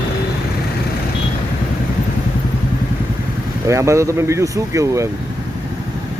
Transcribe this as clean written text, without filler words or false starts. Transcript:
હવે આમાં તો તમે બીજું શું કહેવું એમ?